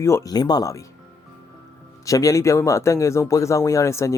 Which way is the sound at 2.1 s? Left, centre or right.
Centre.